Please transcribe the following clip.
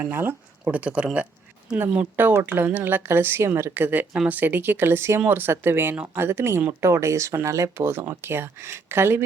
வேணாலும் கொடுத்துக்குறோங்க. இந்த முட்டை ஓட்டில் வந்து நல்லா கல்சியம் இருக்குது. நம்ம செடிக்கு கல்சியமும் ஒரு சத்து வேணும். அதுக்கு நீங்கள் முட்டை ஓட்டை யூஸ் பண்ணாலே போதும். ஓகே, கழுவி.